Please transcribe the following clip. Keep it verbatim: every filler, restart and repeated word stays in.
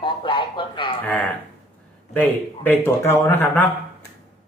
หกหลายกว่าห้า อ่า ได้ได้ตัวเก่านะครับเนาะ